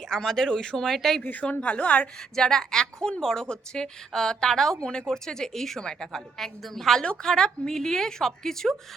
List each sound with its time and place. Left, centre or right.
0.1 s a woman's voice: centre
1.2 s a woman's voice: left
2.3 s a woman's voice: centre